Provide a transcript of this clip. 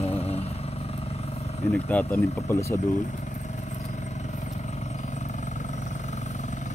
May nagtatanim pa pala sa dulo.